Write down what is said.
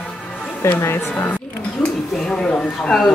They're nice, huh?